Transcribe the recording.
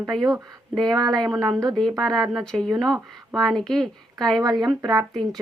దేవాలయమునందు దీపారాధన చెయ్యునో వానికి కైవల్యం ప్రాప్తించును.